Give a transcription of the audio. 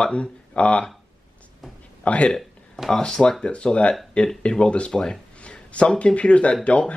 Button, hit it, select it so that it will display. Some computers that don't